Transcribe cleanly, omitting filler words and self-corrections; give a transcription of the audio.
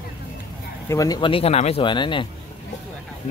นี่วันนี้ขนาดไม่สวยนะเนี่ย